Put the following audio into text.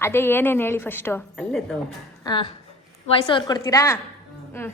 ಅದೇ ಏನೇನು ಹೇಳಿ ಫಸ್ಟು. ಅಲ್ಲೇ ತಗೋ. ಹಾಂ, ವಾಯ್ಸ್ ಓವರ್ ಕೊಡ್ತೀರಾ? ಹ್ಞೂ.